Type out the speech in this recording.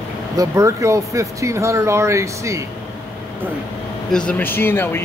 The Burco 1500 RAC is the machine that we